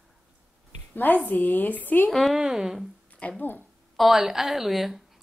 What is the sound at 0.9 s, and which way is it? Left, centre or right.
A woman's voice, left.